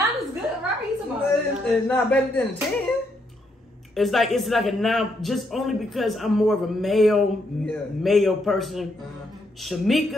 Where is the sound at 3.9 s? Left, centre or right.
Centre.